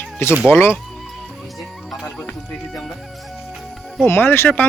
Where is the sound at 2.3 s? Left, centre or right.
Centre.